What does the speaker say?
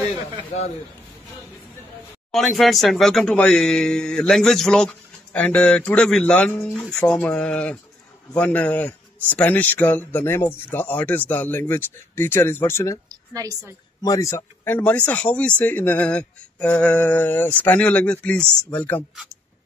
Morning friends, and welcome to my language vlog. And today we learn from one Spanish girl. The name of the artist, the language teacher is, what's your name? Marisol. Marisa. And Marisa, how we say in Spanish language, please welcome.